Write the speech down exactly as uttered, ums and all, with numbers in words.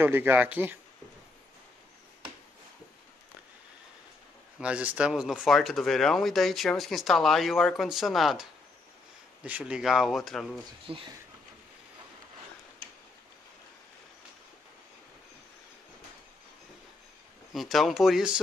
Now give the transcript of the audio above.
Eu ligar aqui. Nós estamos no Forte do Verão e daí tivemos que instalar aí o ar-condicionado. Deixa eu ligar a outra luz aqui. Então, por isso.